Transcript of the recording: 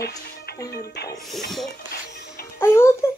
I hope.